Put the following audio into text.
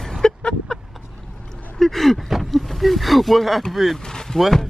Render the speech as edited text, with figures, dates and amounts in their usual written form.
What happened? What?